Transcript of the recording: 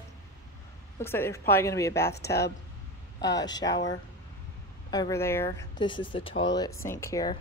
Looks like there's probably going to be a bathtub, shower over there. This is the toilet sink here.